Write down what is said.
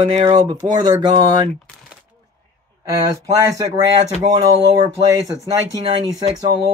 Habanero before they're gone. As plastic rats are going all over the place. It's 1996 all